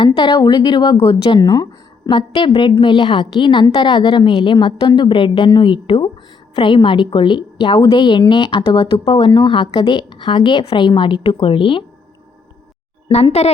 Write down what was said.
ನಂತರ ಉಳಿದಿರುವ ಗೊಜ್ಜನ್ನು ಮತ್ತೆ ಬ್ರೆಡ್ ಮೇಲೆ ಹಾಕಿ, ನಂತರ ಅದರ ಮೇಲೆ ಮತ್ತೊಂದು ಬ್ರೆಡ್ಡನ್ನು ಇಟ್ಟು ಫ್ರೈ ಮಾಡಿಕೊಳ್ಳಿ. ಯಾವುದೇ ಎಣ್ಣೆ ಅಥವಾ ತುಪ್ಪವನ್ನು ಹಾಕದೆ ಹಾಗೆ ಫ್ರೈ ಮಾಡಿಟ್ಟುಕೊಳ್ಳಿ. ನಂತರ.